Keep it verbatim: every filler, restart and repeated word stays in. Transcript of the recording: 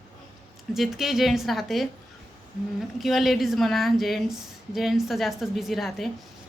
जितके जेंट्स राहते हम्म, किंवा लेडीज म्हणा, जेंट्स जेंट्स तर जास्तच बिझी राहते.